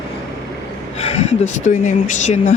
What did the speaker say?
Достойний мужчина.